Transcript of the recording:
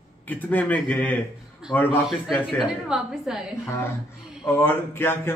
कितने में गए और वापस कैसे आए? कितने में वापस आए। हाँ, और क्या क्या।